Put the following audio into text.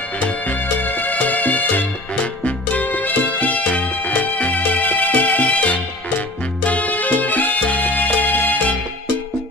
(no speech)